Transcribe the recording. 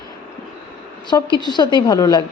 সব কিছুর সাথেই ভালো লাগবে।